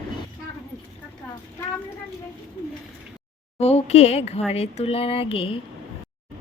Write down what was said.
বউকে ঘরে তোলার আগে।